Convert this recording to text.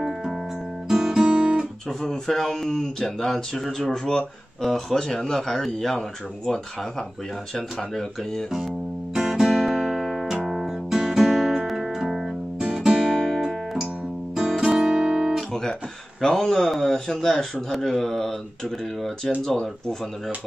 就是非常简单，其实就是说，和弦呢还是一样的，只不过弹法不一样。先弹这个根音。OK，然后呢，现在是它这个间奏的部分的这个。